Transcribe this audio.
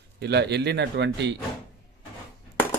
ఇలా వెళ్ళినటువంటి.